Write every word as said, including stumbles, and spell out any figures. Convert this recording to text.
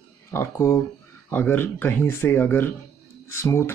आपको अगर कहीं से अगर स्मूथ।